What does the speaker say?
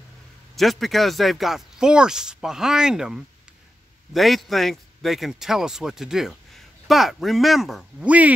Just because they've got force behind them, they think they can tell us what to do. But remember, we